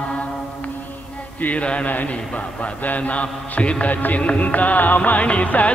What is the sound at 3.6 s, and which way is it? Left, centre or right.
Music, left.